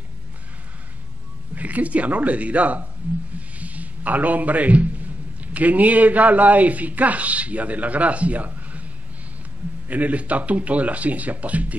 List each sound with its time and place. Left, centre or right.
1.5 s a man's voice: right
9.8 s speech: right